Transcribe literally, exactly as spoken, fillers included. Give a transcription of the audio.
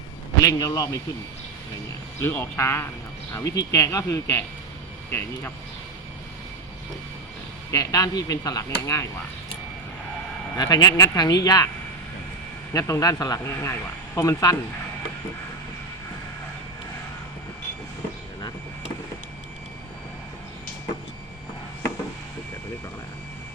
เร่งแล้วรอบไม่ขึ้นอะไรเงี้ยหรือออกช้านะครับอ่าวิธีแกะก็คือแกะ แกะอย่างนี้ครับ แกะด้านที่เป็นสลักเนี่ยง่ายกว่า นะถ้างัดงัดทางนี้ยาก งัดตรงด้านสลักเนี่ยง่ายกว่าเพราะมันสั้น เดี๋ยวนะ แกะตัวนี้ก่อนแล้ว